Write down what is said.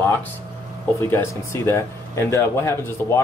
Box. Hopefully you guys can see that. And what happens is the water